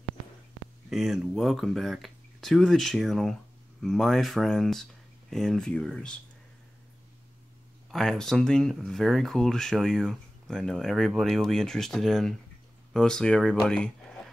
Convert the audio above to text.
And welcome back to the channel, my friends and viewers. I have something very cool to show you I know everybody will be interested in, mostly everybody.